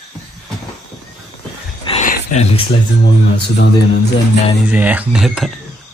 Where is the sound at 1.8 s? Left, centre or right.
Left.